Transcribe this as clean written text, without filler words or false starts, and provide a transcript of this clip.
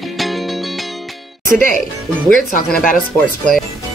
Today, we're talking about a sports player.